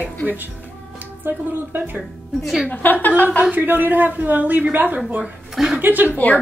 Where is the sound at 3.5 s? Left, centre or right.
Right.